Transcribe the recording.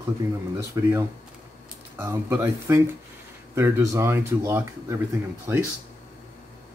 Clipping them in this video, but I think they're designed to lock everything in place.